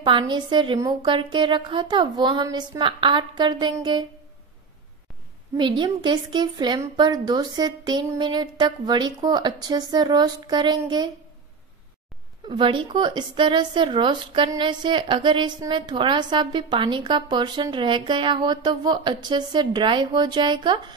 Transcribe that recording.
पानी से रिमूव करके रखा था वो हम इसमें ऐड कर देंगे। मीडियम गैस की फ्लेम पर 2 से 3 मिनट तक वड़ी को अच्छे से रोस्ट करेंगे। वड़ी को इस तरह से रोस्ट करने से अगर इसमें थोड़ा सा भी पानी का पोर्शन रह गया हो तो वो अच्छे से ड्राई हो जाएगा।